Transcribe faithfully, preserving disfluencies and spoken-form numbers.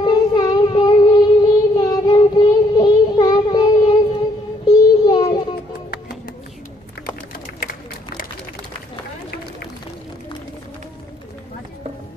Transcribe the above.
Fidel.